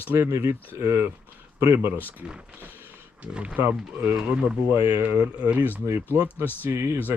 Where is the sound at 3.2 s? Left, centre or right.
Right.